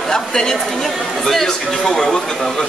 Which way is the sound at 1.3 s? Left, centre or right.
Centre.